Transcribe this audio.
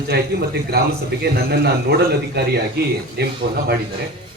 ಪಂಚಾಯಿತಿ ಮತ್ತೆ ಗ್ರಾಮ ಸಭೆಗೆ ನನ್ನನ್ನ ನೋಡಲ್ ಅಧಿಕಾರಿಯಾಗಿ ನೇಮಕವನ್ನ ಮಾಡಿದ್ದಾರೆ.